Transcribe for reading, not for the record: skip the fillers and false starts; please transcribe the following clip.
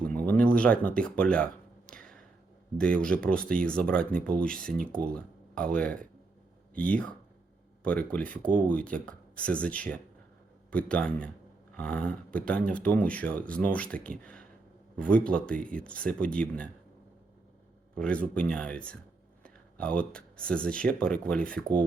Вони лежать на тих полях, де вже просто їх забрати не вийде ніколи. Але їх перекваліфіковують як СЗЧ. Питання. Ага. Питання в тому, що знов ж таки виплати і все подібне призупиняються. А от СЗЧ перекваліфіковують.